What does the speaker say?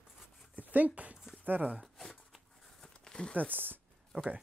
I think, is that a, I think that's, okay.